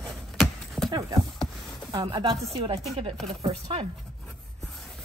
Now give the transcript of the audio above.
There we go. I'm about to see what I think of it for the first time.